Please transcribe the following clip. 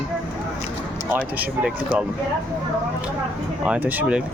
Aytaşı bileklik aldım. Aytaşı bileklik.